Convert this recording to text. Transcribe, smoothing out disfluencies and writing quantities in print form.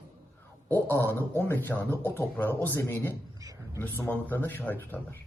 O anı, o mekanı, o toprağı, o zemini Müslümanlıklarına şahit tutarlar.